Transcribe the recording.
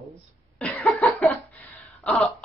L's?